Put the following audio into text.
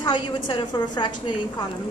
How you would set up for a fractionating column.